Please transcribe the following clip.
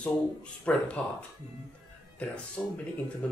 So spread apart. There are so many intimate.